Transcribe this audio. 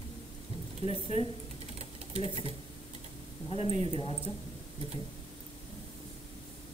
Class flex. 하단 메뉴 이렇게 나왔죠? 이렇게.